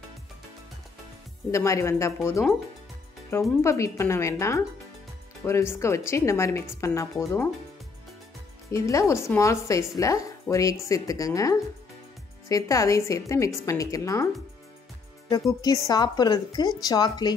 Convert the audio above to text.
இந்த மாதிரி வந்தால் போதும். ரொம்ப பீட் பண்ண வேண்டாம். ஒரு விஸ்கை வச்சு இந்த மாதிரி மிக்ஸ் பண்ணால் போதும். இதில் ஒரு ஸ்மால் சைஸில் ஒரு எக் சேர்த்துக்கோங்க. சேர்த்து அதையும் சேர்த்து மிக்ஸ் பண்ணிக்கலாம். இந்த குக்கீஸ் சாப்பிட்றதுக்கு சாக்லேட்.